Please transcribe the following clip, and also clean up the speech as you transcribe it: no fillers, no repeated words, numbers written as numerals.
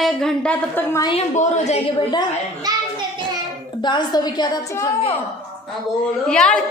1 घंटा, तब तक माही हम बोर हो जाएंगे बेटा। डांस करते हैं। डांस तो भी किया था, तो थक गए। हाँ, बोलो। यार।